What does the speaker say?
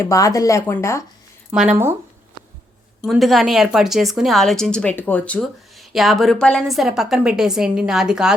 బాధలు లేకుండా మనము ముందుగానే ఏర్పాటు చేసుకుని ఆలోచించి పెట్టుకోవచ్చు. 50 రూపాయలైనా సరే పక్కన పెట్టేసేయండి, నాది కాదు.